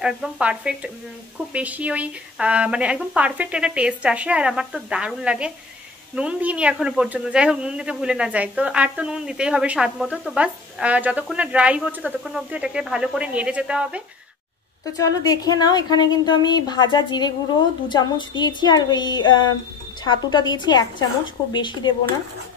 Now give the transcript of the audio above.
একদম পারফেক্ট, খুব বেশি ওই মানে একদম পারফেক্ট একটা টেস্ট আসে, আর আমার তো দারুণ লাগে। নুন দিইনি এখনো পর্যন্ত, যাই হোক নুন দিতে ভুলে না যায় তো, আর তো নুন দিতেই হবে স্বাদ মতো। তো বাস যতক্ষণ না ড্রাই হচ্ছে ততক্ষণ অবধি এটাকে ভালো করে নেড়ে যেতে হবে। তো চলো দেখে নাও, এখানে কিন্তু আমি ভাজা জিরে গুঁড়ো 2 চামচ দিয়েছি, আর ওই ছাতুটা দিয়েছি 1 চামচ, খুব বেশি দেবো না।